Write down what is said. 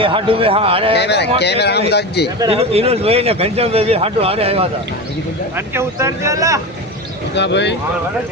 હાટુ બે હા હારે. કેમેરા આમ રાખજે. ઇનોજભાઈ ને ઘનશ્યામભાઈ બે હાટુ હારે આવ્યા હતા. ભાઈ.